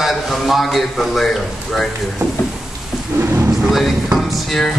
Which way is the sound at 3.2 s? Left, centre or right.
Right.